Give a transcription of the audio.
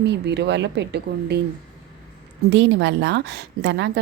మీ బీరువాలో పెట్టుకోండి. దీనివల్ల.